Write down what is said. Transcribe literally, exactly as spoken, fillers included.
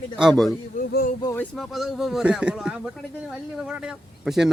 આ બાજુ. ઊભો ઊભો વચમાં પાછો ઊભો ઊભો રહે. બોલો, આ બટાણી દે, વાલી બટાણી. પછી.